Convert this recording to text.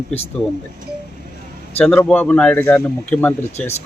అనిపిస్తూ ఉంది. చంద్రబాబు నాయుడు గారిని ముఖ్యమంత్రి.